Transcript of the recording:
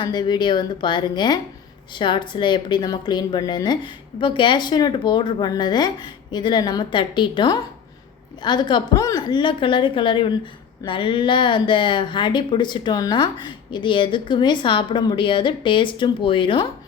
அந்த வீடியோ வந்து பாருங்கள், ஷார்ட்ஸில் எப்படி நம்ம க்ளீன் பண்ணுன்னு. இப்போ cashew nut powder பண்ணதை இதில் நம்ம தட்டிட்டோம். அதுக்கப்புறம் நல்லா கிளறி கிளறி நல்லா அந்த அடி பிடிச்சிட்டோன்னா இது எதுக்குமே சாப்பிட முடியாது, டேஸ்ட்டும் போயிடும்.